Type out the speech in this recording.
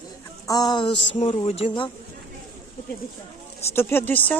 А смородина? 150. 150?